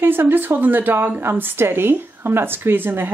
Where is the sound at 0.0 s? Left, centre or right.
Right.